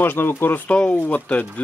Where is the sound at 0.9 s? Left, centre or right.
Left.